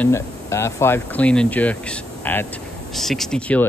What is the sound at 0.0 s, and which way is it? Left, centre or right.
Speech, centre.